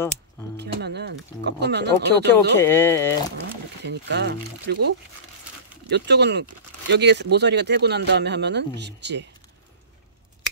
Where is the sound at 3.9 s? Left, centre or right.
Right.